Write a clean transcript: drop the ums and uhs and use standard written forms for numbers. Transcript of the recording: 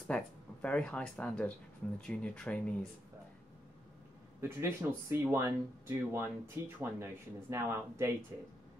Expect a very high standard from the junior trainees. The traditional see one, do one, teach one notion is now outdated.